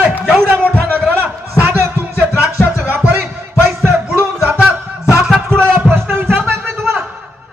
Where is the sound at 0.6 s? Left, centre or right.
Left.